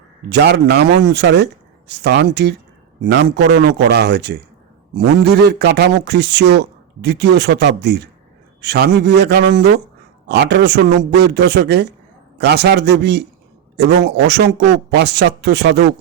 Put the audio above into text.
যার নাম অনুসারে স্থানটির নামকরণও করা হয়েছে। মন্দিরের কাঠামো খ্রিস্টীয় দ্বিতীয় শতাব্দীর। স্বামী বিবেকানন্দ 1890-এর দশকে কাসার দেবী এবং অসংখ্য পাশ্চাত্য সাধক।